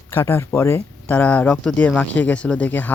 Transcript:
কাটার পরে তারা রক্ত দিয়ে মাখিয়ে গেছিলো দেখে।